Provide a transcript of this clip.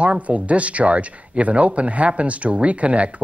Harmful discharge if an open happens to reconnect.